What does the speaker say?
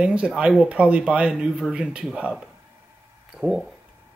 Things, and I will probably buy a new version 2 hub. Cool.